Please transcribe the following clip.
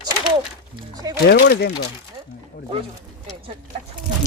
최고. 제일 오래된 거. 오래된 거. 네, 저 딱 청년.